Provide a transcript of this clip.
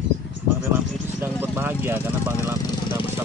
Bang Ray Lampung itu sedang berbahagia karena Bang Ray Lampung sudah bersama.